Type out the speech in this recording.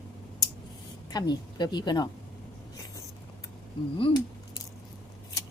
คำนี้เพื่อพี่เพื่อน้อง